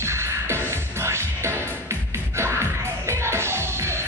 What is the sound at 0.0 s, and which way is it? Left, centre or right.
Music, right.